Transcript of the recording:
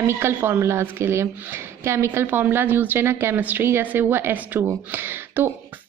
Chemical formulas के लिए। Chemical formulas used है ना केमिस्ट्री, जैसे हुआ H2O। तो।